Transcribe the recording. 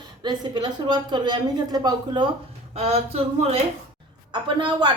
रेसिपीला सुरुवात करूया. मी घेतले पाव किलो चुरमुरे. आपण.